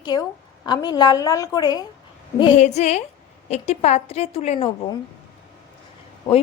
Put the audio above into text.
কেউ আমি লাল লাল করে ভেজে একটি পাত্রে তুলে নেব। ওই।